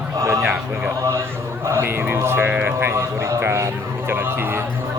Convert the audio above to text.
เดินยาก เพิ่นก็มีวีลแชร์ให้บริการ มีเจ้าหน้าที่